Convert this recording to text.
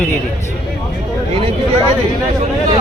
দিয়ে দিচ্ছি।